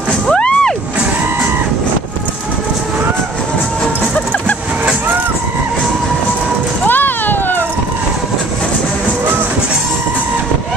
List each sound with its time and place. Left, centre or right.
0.4 s music: centre
6.9 s music: left